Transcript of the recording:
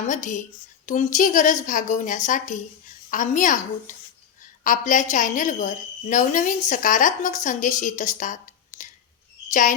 मध्ये तुमची गरज भागवण्यासाठी आम्ही आहोत. आपल्या चॅनलवर नवनवीन सकारात्मक संदेश येत असतात.